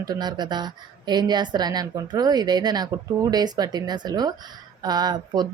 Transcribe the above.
అంటున్నారు కదా, ఏం చేస్తారని అనుకుంటారు. ఇదైతే నాకు 2 డేస్ పట్టింది అసలు.